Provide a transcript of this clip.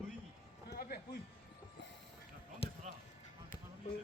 앞에 보이.